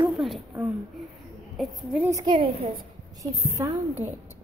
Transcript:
But it's really scary because she found it.